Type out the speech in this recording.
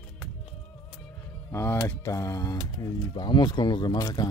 Ahí está. Y vamos con los demás acá.